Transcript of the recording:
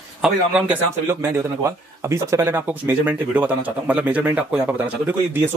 हाँ भाई, राम राम, कैसे हैं आप सभी लोग? मैं देवदत्त नगवाल। अभी सबसे पहले मैं आपको कुछ मेजरमेंट के वीडियो बताना चाहता हूँ, मतलब मेजरमेंट आपको यहाँ पर बताना चाहता हूँ। देखो ये DSO।